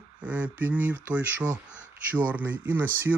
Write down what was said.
Пенів той, що чорний, і на сірий.